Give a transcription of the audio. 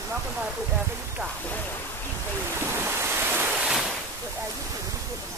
ว่าคนไทยเปิดแอร์ก็23เลย 24 เปิดแอร์24 27